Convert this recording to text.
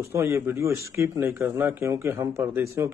दोस्तों ये video skip नहीं करना, क्योंकि हम परदेशियों।